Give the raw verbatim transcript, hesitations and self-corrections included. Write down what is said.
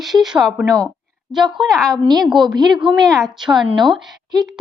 স্বপ্ন। যখন আপনি গভীর ঘুমে আচ্ছন্ন, ঠিক।